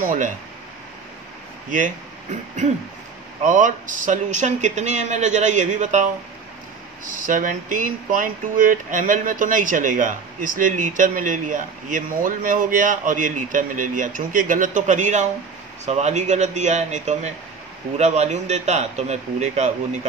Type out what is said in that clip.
मोल है ये, और सोल्यूशन कितने ml है जरा ये भी बताओ। 17.28 ml में तो नहीं चलेगा, इसलिए लीटर में ले लिया। ये मोल में हो गया और ये लीटर में ले लिया। चूंकि गलत तो कर ही रहा हूँ, सवाल ही गलत दिया है, नहीं तो मैं पूरा वॉल्यूम देता तो मैं पूरे का वो निकाल।